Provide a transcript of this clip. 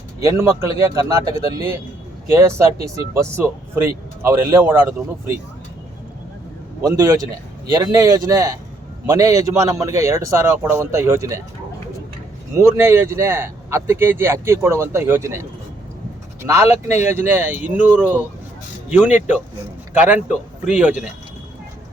ಹೆಣ್ಮಕ್ಳಿಗೆ ಕರ್ನಾಟಕದಲ್ಲಿ KSRTC bus free, ಅವರೆಲ್ಲೇ ಓಡಾಡಿದ್ರು free, ಒಂದು ಯೋಜನೆ. ಎರಡನೇ ಯೋಜನೆ ಮನೆ ಯಜಮಾನಮ್ಮನಿಗೆ 2000 ಕೊಡುವಂಥ ಯೋಜನೆ. ಮೂರನೇ ಯೋಜನೆ 10 ಕೆಜಿ ಅಕ್ಕಿ ಕೊಡುವಂಥ ಯೋಜನೆ. ನಾಲ್ಕನೇ ಯೋಜನೆ 200 unit current free ಯೋಜನೆ.